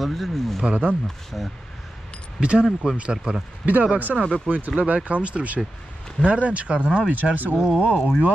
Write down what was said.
Alabilir miyim onu? Paradan mı? He. Bir tane mi koymuşlar para? Bir daha baksana abi pointer'la, belki kalmıştır bir şey. Nereden çıkardın abi? İçerisi ooo oyuğa.